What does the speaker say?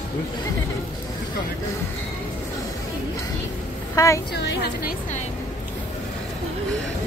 Hi. Enjoy. Have a nice time.